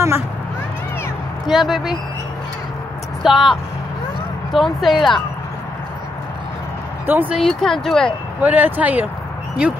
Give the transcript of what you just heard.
Mama. Yeah, baby. Stop. Don't say that. Don't say you can't do it. What did I tell you? You